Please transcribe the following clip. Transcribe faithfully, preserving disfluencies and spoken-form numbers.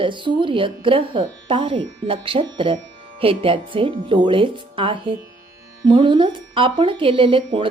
सूर्य, ग्रह, तारे, नक्षत्र हे त्याचे डोळेच आहेत. म्हणूनच आपण केलेले कोण.